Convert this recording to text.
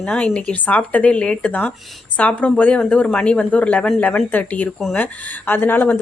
இன்றைக்கி சாப்பிட்டதே லேட்டு தான். சாப்பிடும்போதே வந்து ஒரு மணி வந்து ஒரு 11, 11:30 இருக்குங்க. அதனால் வந்து.